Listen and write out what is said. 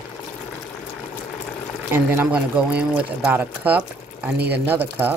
And then I'm going to go in with about a cup. I need another cup.